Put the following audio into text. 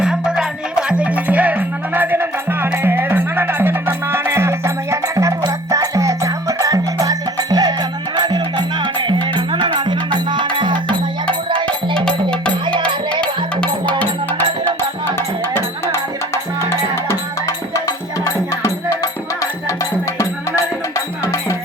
சாம்புராணி வாசகியே. நன்னநாதினம் தன்னானே, நன்னநாதினம் தன்னானே. சமய நல்ல புறத்தாலே சாம்புராணி வாசகியே. நன்னநாதினம் தன்னானே, நன்னநாதினம் தன்னானே. சமயபுர எல்லை விட்டு தாயாரே வாருமம்மா. நன்னநாதினம் தன்னானே, நன்னநாதினம் தன்னானே. நன்னநாதினம் தன்னானே.